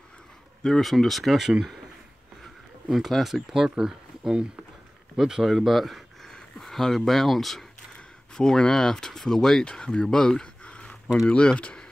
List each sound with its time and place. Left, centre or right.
0.7 s speech: centre
2.9 s speech: centre
3.5 s speech: centre
10.6 s a sound: left
11.2 s speech: left